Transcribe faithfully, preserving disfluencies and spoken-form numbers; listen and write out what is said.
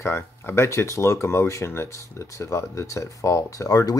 Okay. I bet you it's locomotion that's that's that's at fault. Or do we?